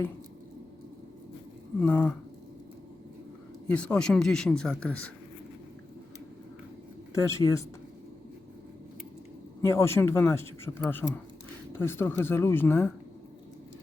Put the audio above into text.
Jest 8-10 zakres. Też jest. Nie, 8-12, przepraszam. To jest trochę za luźne.